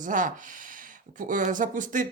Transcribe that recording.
запустити.